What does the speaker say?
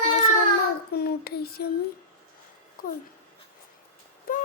বলছিলাম না, ওখানে উঠাইছি আমি কই?